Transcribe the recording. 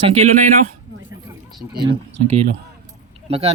1 kilo na yun, oh. 1 kilo. 1 kilo. Magkano?